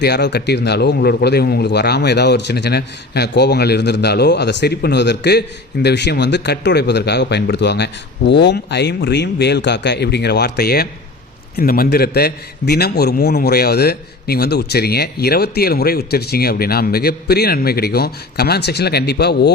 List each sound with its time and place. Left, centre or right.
0.0 s a man's voice: left